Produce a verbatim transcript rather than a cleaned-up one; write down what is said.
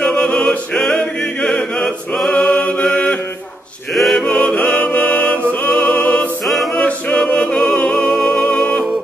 შენ გიგენაცვალე, ჩემო ლამაზო სამშობლო.